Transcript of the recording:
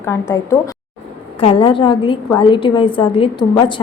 ಕಾಣ್ತಾ ಇತ್ತು. ಕಲರ್ ಆಗಲಿ, ಕ್ವಾಲಿಟಿ ವೈಸ್ ಆಗಲಿ ತುಂಬ.